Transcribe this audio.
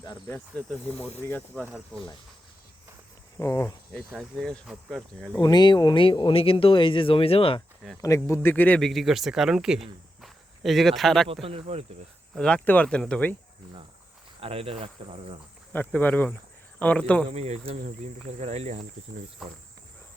আর ব্যস্ত তো হি মরি গেছে বা হার পোলায়। ও। এই সাইজ থেকে সব করছে খালি। উনি উনি উনি কিন্তু এই যে জমি জমা অনেক বুদ্ধি করে বিক্রি করছে, কারণ কি এই জায়গায় রাখতে পতনের পরে তো বেশ। রাখতে পারতেন না তো ভাই। না, আর এটা রাখতে পারবে না। রাখতে পারবেও না। আমার তো জমি এই জমি বিএনপি সরকার আইলে এখন কিছু না কিছু করবে।